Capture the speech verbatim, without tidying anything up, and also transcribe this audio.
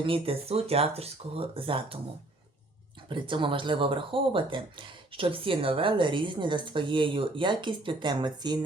Суть авторського задуму. При цьому важливо враховувати, що всі новели різні за своєю якістю та емоційним.